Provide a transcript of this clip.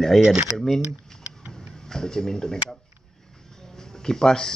Air, ada cermin. Ada cermin untuk makeup. Kipas.